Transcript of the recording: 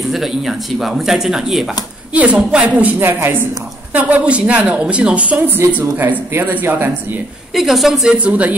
这个营养器官，我们再讲讲叶吧。叶从外部形态开始哈。那外部形态呢，我们先从双子叶植物开始，等一下再介绍单子叶。一个双子叶植物的叶。